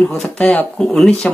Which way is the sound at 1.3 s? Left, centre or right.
Centre.